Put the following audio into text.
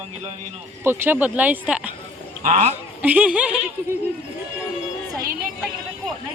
ಪಕ್ಷ ಬದಲಾಯಿಸ್ತಾ. ಸೈಲೆಂಟ್ ಆಗಿರ್ಬೇಕು.